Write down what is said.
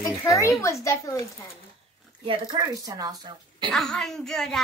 The curry was definitely 10. Yeah, the curry's 10 also. 100.